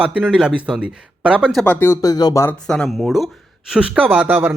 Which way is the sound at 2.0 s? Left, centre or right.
Left.